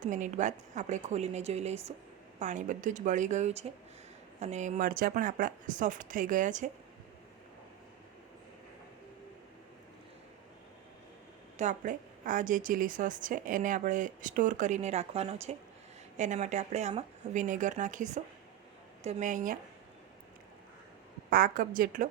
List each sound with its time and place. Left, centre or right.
0.0 s a woman's voice: right
11.5 s a woman's voice: right
21.2 s a woman's voice: right